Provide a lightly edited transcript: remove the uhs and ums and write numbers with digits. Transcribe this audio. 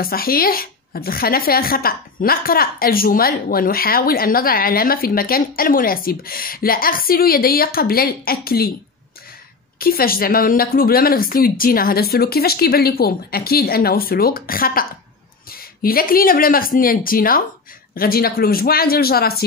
صحيح، هاد الخانة فيها خطأ. نقرأ الجمل ونحاول أن نضع علامة في المكان المناسب. لا أغسل يدي قبل الأكل. كيفاش زعما ناكلو بلا ما نغسلو يدينا؟ هذا السلوك كيفاش كيبان لكم؟ أكيد أنه سلوك خطأ. إلا كلينا بلا ما غسلنا يدينا غادي ناكلو مجموعة ديال الجراثيم.